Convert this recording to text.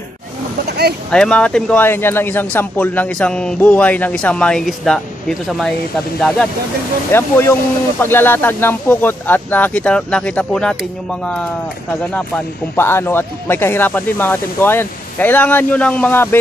Ayan mga Team Kawayan, yan ang isang sampol ng isang buhay ng isang mangingisda dito sa may tabing dagat. Ayan po yung paglalatag ng pukot at nakita po natin yung mga kaganapan kung paano at may kahirapan din mga Team Kawayan. Kailangan nyo ng mga